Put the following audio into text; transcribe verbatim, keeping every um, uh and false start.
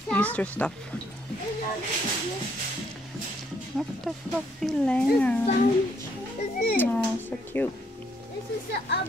Easter stuff. Look at the fluffy lamb. Oh, so cute. This is the